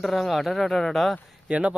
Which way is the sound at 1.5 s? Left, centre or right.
Right.